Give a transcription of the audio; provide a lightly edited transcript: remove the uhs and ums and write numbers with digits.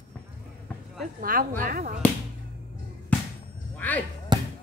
Đức mà ông ngã mà. Ngoài.